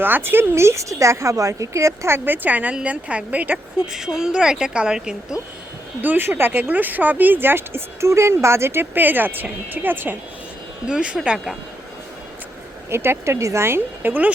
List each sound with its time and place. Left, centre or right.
0.0 s a woman's voice: right
3.9 s a woman's voice: centre
6.0 s speech: right
10.8 s a woman's voice: centre
12.9 s a woman's voice: right